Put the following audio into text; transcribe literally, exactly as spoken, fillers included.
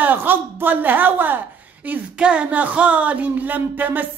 غض الهوى إذ كان خال لم تمس.